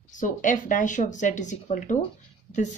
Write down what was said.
So f dash of z is equal to, this